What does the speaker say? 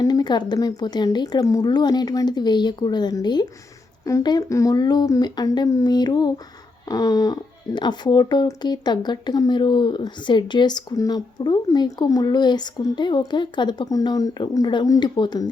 అన్నీ మీకు అర్థమైపోతాయండి. ఇక్కడ ముళ్ళు అనేటువంటిది వేయకూడదండి. అంటే ముళ్ళు అంటే మీరు ఆ ఫోటోకి తగ్గట్టుగా మీరు సెట్ చేసుకున్నప్పుడు మీకు ముళ్ళు వేసుకుంటే ఓకే, కదపకుండా ఉండిపోతుంది.